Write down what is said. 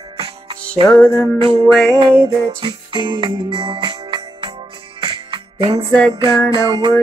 Show them the way that you feel. Things are gonna work.